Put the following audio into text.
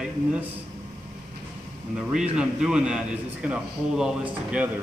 Tighten this. And the reason I'm doing that is it's going to hold all this together.